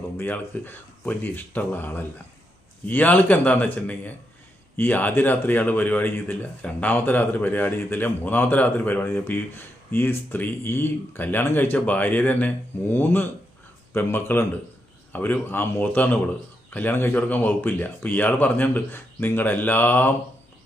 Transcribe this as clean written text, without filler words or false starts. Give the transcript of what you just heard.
ഇയാൾക്ക് വലിയ ഇഷ്ടമുള്ള ആളല്ല. ഇയാൾക്ക് എന്താണെന്ന് വെച്ചിട്ടുണ്ടെങ്കിൽ ഈ ആദ്യ രാത്രി ഇയാൾ പരിപാടി ചെയ്തില്ല, രണ്ടാമത്തെ രാത്രി പരിപാടി ചെയ്തില്ല, മൂന്നാമത്തെ രാത്രി പരിപാടി ചെയ്തില്ല. അപ്പോൾ ഈ സ്ത്രീ, ഈ കല്യാണം കഴിച്ച ഭാര്യ തന്നെ 3 പെൺമക്കളുണ്ട്. അവർ ആ മൂത്താണ് ഇവള്, കല്യാണം കഴിച്ചു കൊടുക്കാൻ വകുപ്പില്ല. അപ്പോൾ ഇയാൾ പറഞ്ഞിട്ടുണ്ട്, നിങ്ങളുടെ എല്ലാ